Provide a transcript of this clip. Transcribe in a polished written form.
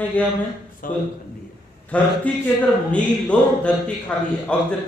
गया मैं, तो धरती के अंदर मीलों धरती खाली है। और जब।